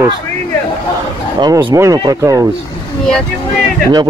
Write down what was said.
А нос больно прокалывать? Нет. У меня